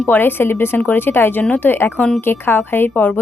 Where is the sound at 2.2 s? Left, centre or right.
Left.